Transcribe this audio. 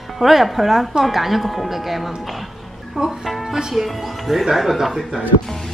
好啦，入去啦，幫我揀一個好嘅 game 啊，唔該。好，開始。你第一個襲擊就係。